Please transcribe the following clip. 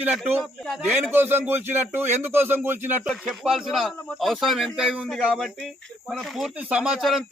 దేనికోసం కూల్చినట్టు, ఎందుకోసం కూల్చినట్టు చెప్పాల్సిన అవసరం ఎంత ఉంది. కాబట్టి మన పూర్తి సమాచారం.